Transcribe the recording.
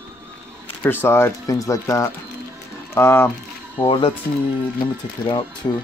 Her side, things like that. Well, let's see. Let me take it out too.